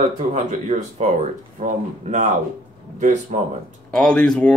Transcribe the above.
200 years forward from now, this moment. All these wars.